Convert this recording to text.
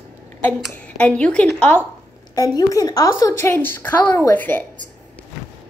And you can also change color with it.